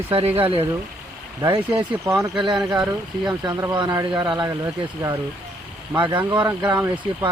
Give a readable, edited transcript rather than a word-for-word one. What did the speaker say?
సరిగా లేదు. దయచేసి పవన్ కళ్యాణ్ గారు, సీఎం చంద్రబాబు నాయుడు గారు, అలాగే లోకేష్ గారు మా గంగవరం గ్రామం ఎస్సీ.